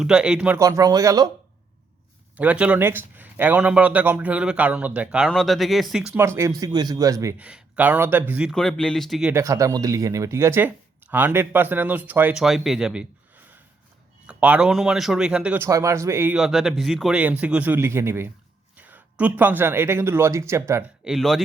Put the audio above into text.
দুটো 8 mark confirm হয়ে গেল। এবার চলো নেক্সট, 11 নম্বর অধ্যায় কমপ্লিট হয়ে গেলে কারণ অধ্যায়। কারণ অধ্যায় থেকে 6 marks MCQ SCQ আসবে। কারণ অধ্যায় ভিজিট করে প্লে লিস্টে গিয়ে এটা খাতার মধ্যে লিখে নেবে, ঠিক আছে? 100% একদম 6 6 পেয়ে যাবে। আরও অনুমানে সরবে, এখান থেকে 6 মার্কস আসবে। এই অধ্যায়টা ভিজিট করে এমসিকিউ লিখে নেবে। ট্রুথ ফাংশন, এটা কিন্তু লজিক চ্যাপ্টার। এই লজিক।